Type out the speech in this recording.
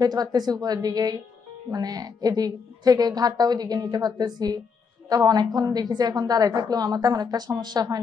উঠাইতে পারতেছি উপরের দিকেই, মানে এদিক থেকে ঘাটটা ওইদিকে নিতে পারতেছি। তবে অনেকক্ষণ দেখি যে এখন দাঁড়ায় থাকলেও আমার তেমন একটা সমস্যা হয়।